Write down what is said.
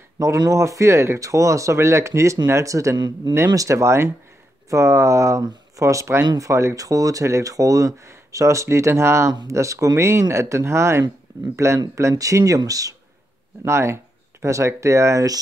Når du nu har fire elektroder, så vælger gnisten altid den nemmeste vej for at springe fra elektrode til elektrode. Så også lige den her, jeg skulle mene, at den har en platiniums. Nej, det passer ikke. Det er.